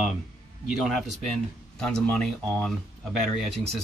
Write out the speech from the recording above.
You don't have to spend tons of money on a battery etching system.